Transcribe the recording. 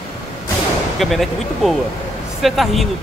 Caminhonete muito boa. Se você tá rindo.